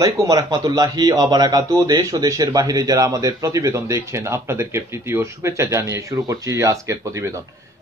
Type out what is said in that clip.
আলাইকুম রহমতুল্লাহি আবারাকাতু। দেশ ও দেশের বাহিরে যারা আমাদের প্রতিবেদন দেখছেন, আপনাদেরকে প্রীতি ও শুভেচ্ছা জানিয়ে শুরু করছি আজকের প্রতিবেদন।